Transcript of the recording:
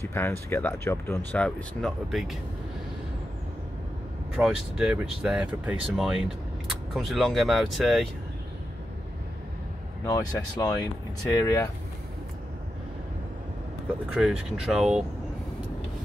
To get that job done, so it's not a big price to do, but it's there for peace of mind. Comes with long MOT, nice S-line interior, got the cruise control.